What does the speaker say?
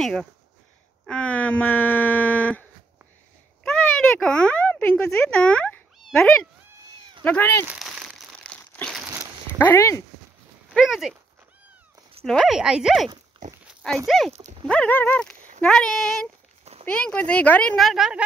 हिँडेको? आमा कहाँ हिँडेको पिङ्कुजी त? घर हिँड ल, घर हिँड, घर हिँड पिङ्कुजी। ल है, आइज है, आइज है, घर घर घर घर हिँड पिङ्कुजी, घर हिँड, घर घर घर।